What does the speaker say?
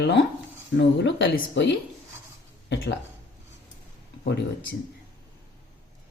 బెల్లం నువ్వులు కలిసిపోయి ఇట్లా పొడి వచ్చింది.